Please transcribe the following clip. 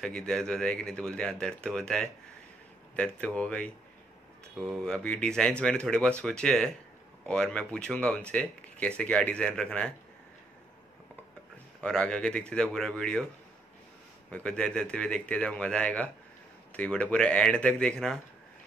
कि दर्द होता है कि नहीं, तो बोलते हैं हाँ दर्द तो होता है, दर्द तो हो गई। तो अभी डिज़ाइंस मैंने थोड़े बहुत सोचे हैं और मैं पूछूंगा उनसे कि कैसे क्या डिज़ाइन रखना है। और आगे आगे देखते जाओ पूरा वीडियो, मेरे को दर्द होते हुए देखते जाओ, मज़ा आएगा। तो ये वीडियो पूरा एंड तक देखना।